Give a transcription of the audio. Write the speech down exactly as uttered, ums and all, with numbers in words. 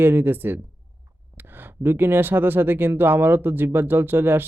নিতেছে। ঢুকিয়ে নেওয়ার সাথে সাথে কিন্তু আমারও তো জিহ্বার জল চলে আসছে।